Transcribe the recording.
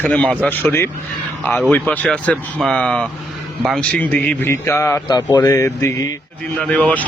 এখানে মাজার শরীফ, আর ওই পাশে আছে বাংসিং দিঘি ভিটা, তারপরে দিঘি জিন্দানি বাবা।